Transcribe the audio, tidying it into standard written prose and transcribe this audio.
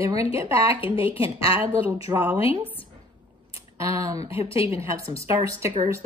Then we're gonna get back and they can add little drawings. I hope to even have some star stickers.